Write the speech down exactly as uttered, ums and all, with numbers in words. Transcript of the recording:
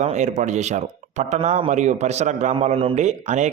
ఏర్పాటు చేశారు. పట్టణ మరియు పరిసర గ్రామాల నుండి అనేక.